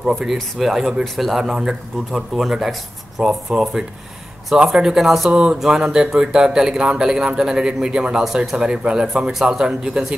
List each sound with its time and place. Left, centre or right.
0.2 s a man's voice: centre
5.3 s a man's voice: centre